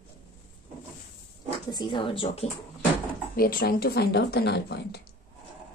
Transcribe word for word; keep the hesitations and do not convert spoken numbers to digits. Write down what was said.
This is our jockey. We are trying to find out the null point.